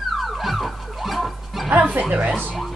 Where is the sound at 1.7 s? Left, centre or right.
Right.